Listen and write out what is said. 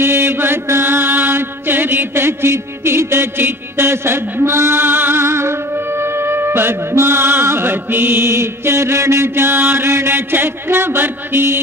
ದೇವತಾ ಚರಿತ ಚಿತ್ತಿತ ಚಿತ್ತ ಸದ್ಮಾ ಪದ್ಮಾವತಿ ಚರಣ ಚಾರಣ ಚಕ್ರವರ್ತಿ.